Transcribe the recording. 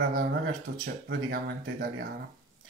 Avere una cartuccia praticamente italiana.